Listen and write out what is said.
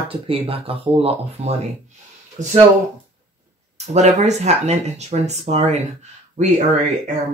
To pay back a whole lot of money. So whatever is happening and transpiring, we are